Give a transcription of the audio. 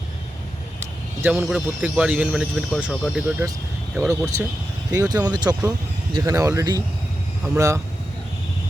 যেমন করে প্রত্যেকবার ইভেন্ট ম্যানেজমেন্ট করে সরকার ডেকোরেটার্স, এবারও করছে। তো এই হচ্ছে আমাদের চক্র, যেখানে অলরেডি আমরা।